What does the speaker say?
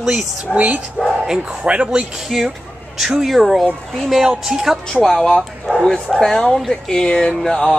Sweet, incredibly cute 2-year-old female teacup Chihuahua who is found in